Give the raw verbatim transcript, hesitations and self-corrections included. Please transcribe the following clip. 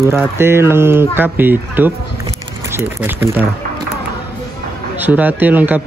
Surate lengkap hidup. Sik, bos, bentar. Surate lengkap.